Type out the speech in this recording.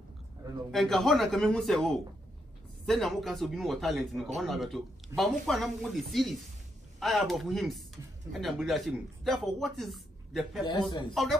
Nka hɔ na nka mehu sɛ o, sɛnea mo ka sɛ obi no wɔ talent no, nka hɔ na abɛto ba mo kɔ a na mo de series ayɛ aborɔfo hymns ɛna mo de ahyɛ mu. Therefore, what is the purpose of the